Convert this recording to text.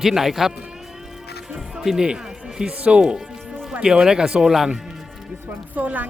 ที่ไหนครับ ที่นี่ที่สู้เกี่ยวอะไรกับโซลัง โซลัง.